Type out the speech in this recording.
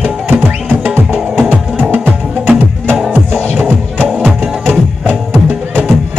(no speech)